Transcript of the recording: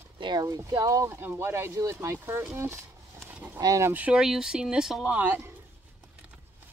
There we go. And what I do with my curtains, and I'm sure you've seen this a lot.